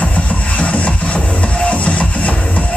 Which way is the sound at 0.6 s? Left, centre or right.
Left.